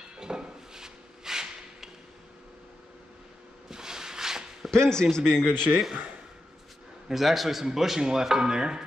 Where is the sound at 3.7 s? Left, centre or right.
Centre.